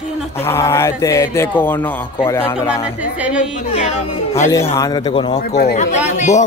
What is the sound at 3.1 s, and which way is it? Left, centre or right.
Speech, centre.